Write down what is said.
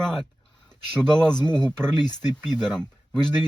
що дала змогу пролізти підарам. Ви ж дивіться.